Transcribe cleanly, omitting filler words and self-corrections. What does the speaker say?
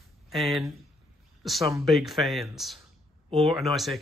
And some big fans or a nice air